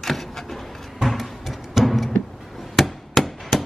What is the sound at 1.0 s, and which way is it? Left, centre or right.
Music, centre.